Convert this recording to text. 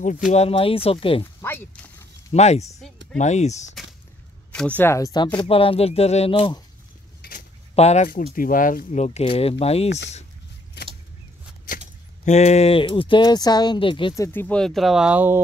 ¿Cultivar maíz o qué? Maíz. Maíz. Sí, maíz. O sea, están preparando el terreno para cultivar lo que es maíz. Ustedes saben de que este tipo de trabajo